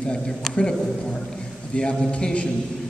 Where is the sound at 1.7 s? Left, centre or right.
Centre.